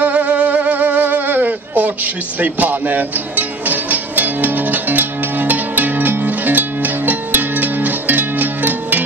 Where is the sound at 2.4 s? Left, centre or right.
Right.